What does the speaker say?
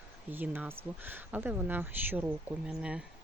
її назву, але вона щороку мене.